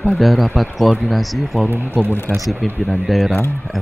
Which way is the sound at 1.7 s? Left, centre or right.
Right.